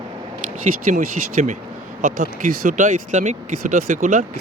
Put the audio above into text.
System ওই সিস্টেমে, অর্থাৎ কিছুটা ইসলামিক, কিছুটা সেকুলার।